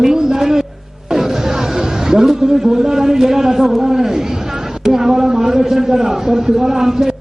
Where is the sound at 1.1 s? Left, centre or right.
Centre.